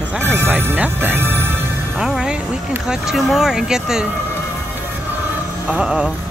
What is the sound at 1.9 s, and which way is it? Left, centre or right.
Speech, centre.